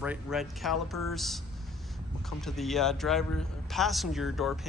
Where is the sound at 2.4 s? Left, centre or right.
Centre.